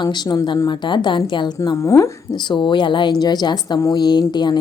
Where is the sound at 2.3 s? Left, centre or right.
Left.